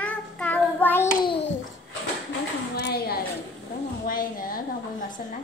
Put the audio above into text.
Con quay. Có con quay rồi, có con quay nữa, con quay màu xanh lá.